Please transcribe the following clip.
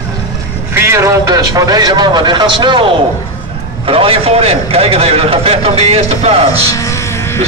Vier rondes voor deze mannen. Dit gaat snel. Vooral hier voorin. Kijk eens even, het gevecht om die eerste plaats. De